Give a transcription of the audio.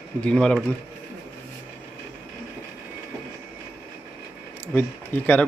Green वाला button. अभी ये कह रहा है।